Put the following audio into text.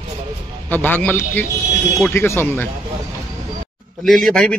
अब भागमल की कोठी के सामने। तो ले लिए भाई भी।